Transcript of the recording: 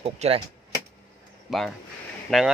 ពុកច្រេះបាទហ្នឹង។